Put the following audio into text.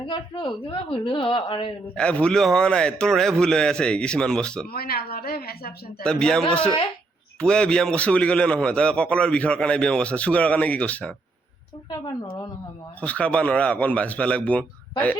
কিবা ভুলো হ'ব পাৰে। এ ভুলো হোৱা নাই, তোৰহে ভুল হৈ আছে কিছুমান বস্তুত। মই নাযাওঁ দেই ভাই চাব চেণ্টাৰ। তই ব্যায়াম কৰছো, পুৱাই ব্যায়াম কৰছো বুলি ক'লে নহয়, তই কঁকালৰ বিষৰ কাৰণে ব্যায়াম কৰছা, চুগাৰৰ কাৰণে কি কৰছা? খোজ কাঢ়িব নোৱাৰো নহয় মই। খোজ কাঢ়বা নোৱাৰা, অকণ বাচিবা লাগব।